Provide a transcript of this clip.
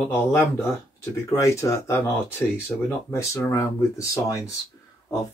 Want our lambda to be greater than our t, so we're not messing around with the signs of